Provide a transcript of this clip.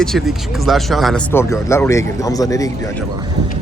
Geçirdik. Şu kızlar şu an bir tane store gördüler. Oraya girdi. Hamza nereye gidiyor acaba?